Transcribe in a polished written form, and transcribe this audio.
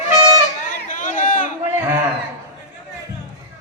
ಇಲ್ಲ ಸ್ವಾಮಿಗಳೇ. ಹಾ.